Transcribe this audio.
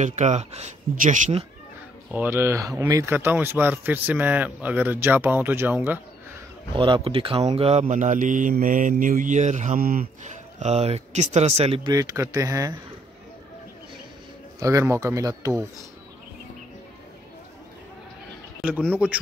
का जश्न। और उम्मीद करता हूँ इस बार फिर से मैं अगर जा पाऊँ तो जाऊँगा और आपको दिखाऊँगा मनाली में न्यू ईयर हम किस तरह सेलिब्रेट करते हैं, अगर मौका मिला तो। गुन्नू को।